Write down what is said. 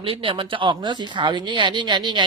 ลิตรเนี่ยมันจะออกเนื้อสีขาวอย่างนี้ไงนี่ไงนี่ไง